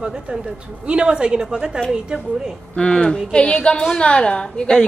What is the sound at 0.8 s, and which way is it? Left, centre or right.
Speech, centre.